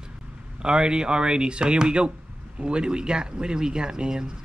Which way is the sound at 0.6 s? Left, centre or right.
Centre.